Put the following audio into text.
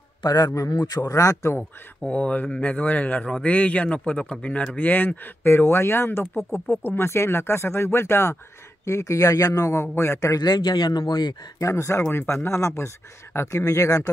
Pararme mucho rato, o me duele la rodilla, no puedo caminar bien, pero ahí ando poco a poco, más en la casa doy vuelta, y que ya no voy a traer leña, ya no voy, ya no salgo ni para nada, pues aquí me llegan.